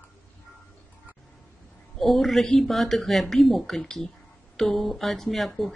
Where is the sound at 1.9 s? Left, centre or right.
Centre.